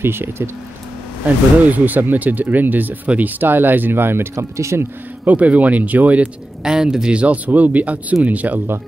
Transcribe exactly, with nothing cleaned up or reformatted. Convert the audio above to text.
Appreciated. And for those who submitted renders for the stylized environment competition, hope everyone enjoyed it, and the results will be out soon, inshallah.